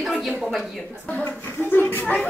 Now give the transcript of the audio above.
Другим помоги.